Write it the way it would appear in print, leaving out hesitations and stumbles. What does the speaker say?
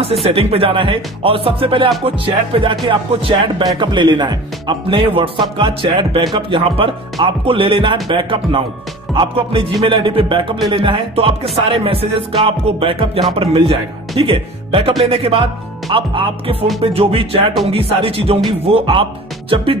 से सेटिंग पे जाना है और सबसे पहले आपको चैट पे जाके आपको चैट बैकअप ले लेना है। अपने व्हाट्सएप का चैट बैकअप यहां पर आपको ले लेना है, बैकअप now. आपको अपने जीमेल आईडी पे बैकअप ले लेना है, तो आपके सारे मैसेजेस का आपको बैकअप यहां पर मिल जाएगा। ठीक है, बैकअप लेने के बाद अब आपके फोन पे जो भी चैट होंगी, सारी चीजें होंगी, वो आप जब भी